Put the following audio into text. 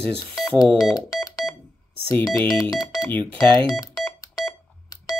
Is 4CB UK.